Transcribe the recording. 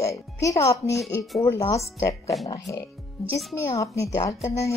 फिर आपने एक और लास्ट स्टेप करना है जिसमें आपने तैयार करना है।